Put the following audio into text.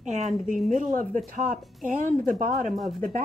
And the middle of the top and the bottom of the back.